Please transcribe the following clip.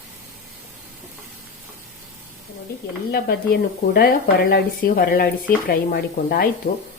ನೋಡಿ, ಎಲ್ಲ ಬದಿಯನ್ನು ಕೂಡ ಹೊರಳಾಡಿಸಿ ಹೊರಳಾಡಿಸಿ ಫ್ರೈ ಮಾಡಿಕೊಂಡಾಯಿತು.